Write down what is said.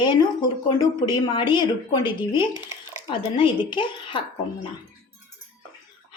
ಏನು ಹುರ್ಕೊಂಡು ಪುಡಿ ಮಾಡಿ ರುಬ್ಕೊಂಡಿದ್ದೀವಿ, ಅದನ್ನು ಇದಕ್ಕೆ ಹಾಕ್ಕೊಂಬೋಣ.